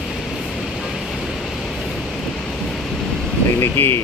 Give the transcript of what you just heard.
Sing niki.